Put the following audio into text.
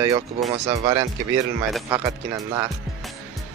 Yoki bo'lmasa variantga berilmaydi, faqatgina naqd.